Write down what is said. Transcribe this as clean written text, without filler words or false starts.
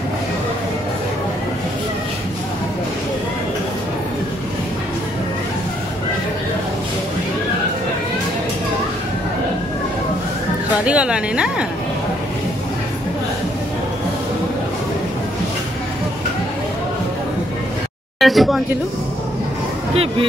ସରିଗଲାଣି ନା? ଆସି ପହଞ୍ଚିଲୁ। କି।